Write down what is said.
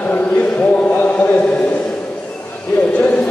Турнир по армрестлингу. И участники.